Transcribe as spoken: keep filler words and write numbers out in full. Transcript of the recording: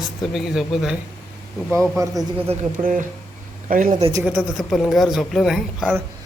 मस्तपैकी झोपत आहे. तो भाऊ फार त्याच्याकरता कपडे काढेल ना, त्याच्याकरता तसं पलंगावर झोपलं नाही फार.